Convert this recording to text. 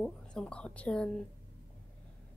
Some cotton.